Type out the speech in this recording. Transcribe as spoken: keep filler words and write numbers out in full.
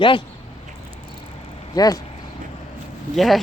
Gel. Gel. Gel.